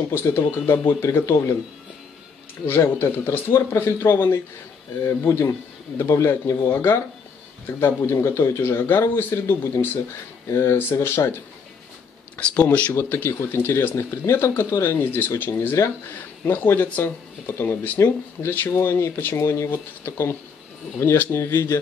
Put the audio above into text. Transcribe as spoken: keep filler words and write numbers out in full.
После того, когда будет приготовлен уже вот этот раствор профильтрованный, будем добавлять в него агар. Тогда будем готовить уже агаровую среду, будем совершать с помощью вот таких вот интересных предметов, которые они здесь очень не зря находятся. Я потом объясню, для чего они и почему они вот в таком внешнем виде.